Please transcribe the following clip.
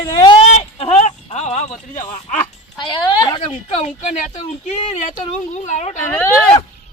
હા વાહ ભત્રીજા વાહ. આ. ઊંકા ઊંકા નેચર ઊંકી નેચર ઊંઘ ઊંઘ આરો.